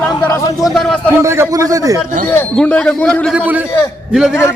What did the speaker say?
आमदार असून 2-2 वाजता गुंड आहे का पोलीस आहे ते? गुंड आहे का? कोण ठेवली ते पोलीस? जिल्हाधिकारी.